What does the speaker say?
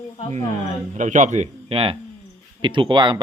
เขาก่อน รับผิดชอบสิใช่ไหม ผิดถูกก็ว่ากันไป